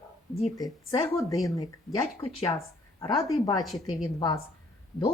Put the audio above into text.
Діти, це годинник, дядько час. Радий бачити він вас.